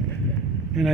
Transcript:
And I